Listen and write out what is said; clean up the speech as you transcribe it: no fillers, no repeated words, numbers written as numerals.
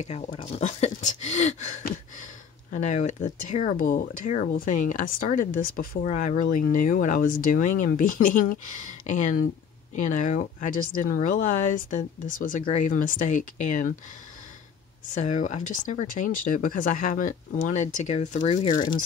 Out what I want. I know, it's a terrible, terrible thing. I started this before I really knew what I was doing in beading, and, you know, I just didn't realize that this was a grave mistake, and so I've just never changed it because I haven't wanted to go through here and